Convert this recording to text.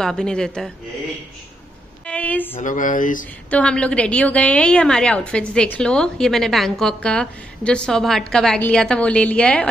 जवाब ही नहीं देता है। हेलो गाइस, तो हम लोग रेडी हो गए हैं। ये हमारे आउटफिट्स देख लो। ये मैंने बैंकॉक का जो 100 बाट का बैग लिया था वो ले लिया है।